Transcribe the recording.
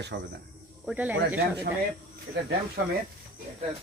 সবেদা। ওটা ল্যাংচা সবেদা। ড্যাম সমেত, এটা ড্যাম সমেত এটা।